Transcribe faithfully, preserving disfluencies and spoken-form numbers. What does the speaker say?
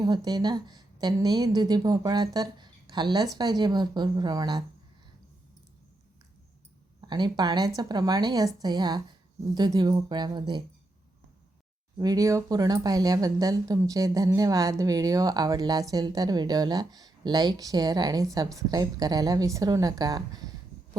होते ना, त्यांनी दुधी भोपळा तर खाल्लाच पाहिजे भरपूर प्रमाणात. आणि पाण्याचं प्रमाणही असतं ह्या दुधी भोपळ्यामध्ये. व्हिडिओ पूर्ण पाहिल्याबद्दल तुमचे धन्यवाद. व्हिडिओ आवडला असेल तर व्हिडिओला लाईक, शेअर आणि सबस्क्राईब करायला विसरू नका.